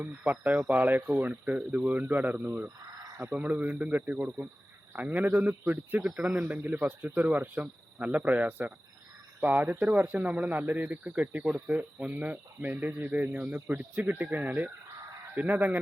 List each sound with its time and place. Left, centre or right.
0.0 s speech: right
2.4 s speech: right
3.3 s speech: right
6.0 s speech: centre
6.5 s speech: right